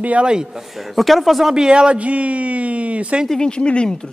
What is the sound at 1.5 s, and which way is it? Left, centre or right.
Speech, centre.